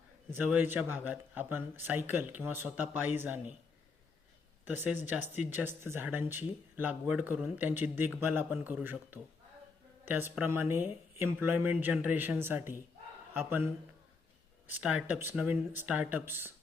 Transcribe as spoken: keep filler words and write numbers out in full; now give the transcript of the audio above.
जवळच्या भागात आपण सायकल किंवा स्वतः पायी जाणे, तसेच जास्तीत जास्त झाडांची लागवड करून त्यांची देखभाल आपण करू शकतो. त्याचप्रमाणे एम्प्लॉयमेंट जनरेशनसाठी आपण स्टार्टअप्स, नवीन स्टार्टअप्स.